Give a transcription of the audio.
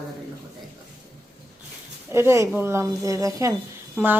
এটাই বললাম যে দেখেন মা।